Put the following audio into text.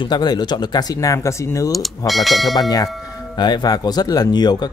Chúng ta có thể lựa chọn được ca sĩ nam, ca sĩ nữ hoặc là chọn theo ban nhạc. Đấy, và có rất là nhiều các.